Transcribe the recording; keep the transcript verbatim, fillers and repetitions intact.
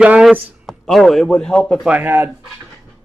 Guys, oh, it would help if I had.